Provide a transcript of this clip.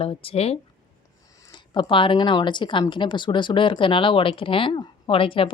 வச்சு. இப்போ பாருங்கள், நான் உடச்சி காமிக்கிறேன். இப்போ சுட சுட இருக்கிறதுனால உடைக்கிறேன். உடைக்கிறப்ப.